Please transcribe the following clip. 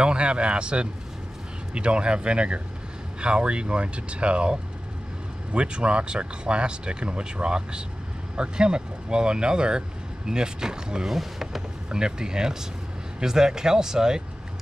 Don't have acid, you don't have vinegar. How are you going to tell which rocks are clastic and which rocks are chemical? Well, another nifty clue or nifty hints is that calcite